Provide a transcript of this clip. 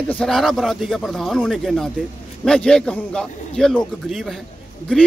एक सरारा बरादरी का प्रधान होने के नाते मैं ये कहूँगा, ये लोग गरीब हैं, गरीब।